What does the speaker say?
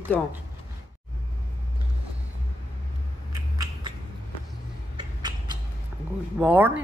Good morning.